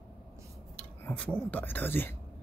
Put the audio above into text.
我放大睇下先。